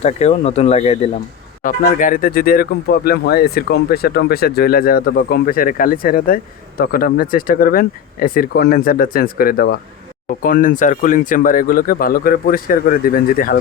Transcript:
টাকেও নতুন লাগিয়ে দিলাম। আপনার গাড়িতে যদি এরকম প্রবলেম হয়, এসির কম্প্রেসার টম্প্রেসার জ্বলে যায় অথবা কম্প্রেসারে কালি ছেড়ে দেয়, তখন আপনি চেষ্টা করবেন এসির কন্ডেন্সারটা চেঞ্জ করে দেওয়া। Condenser, cooling chamber এগুলোকে ভালো করে পরিষ্কার করে দিবেন যদি হালকা।